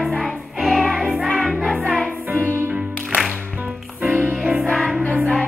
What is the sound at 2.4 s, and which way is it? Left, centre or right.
Music, right.